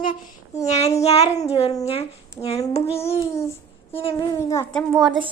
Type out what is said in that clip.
Yani yarın diyorum ya. Yani bugün yine bir video attım. Bu arada.